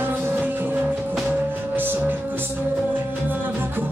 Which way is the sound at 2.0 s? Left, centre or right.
Right.